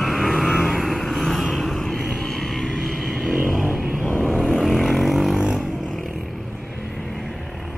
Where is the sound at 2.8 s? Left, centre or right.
Centre.